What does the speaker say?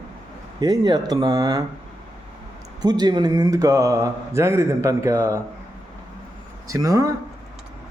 ఏం చేస్తున్నా? పూజ చేయమని ఎందుకా? జాంగ్రీ తింటానికా? చిన్ను.